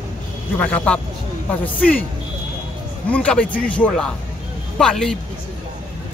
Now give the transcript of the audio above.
Yo pa kapab. Paske si moun k ap dirije w la pa lib.